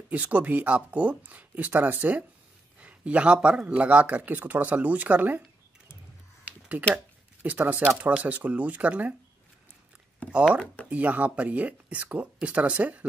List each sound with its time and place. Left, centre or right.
0.1 s a man's voice: right
7.4 s speech: right
10.3 s speech: centre